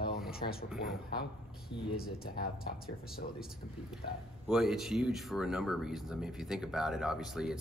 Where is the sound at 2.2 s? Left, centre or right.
Left.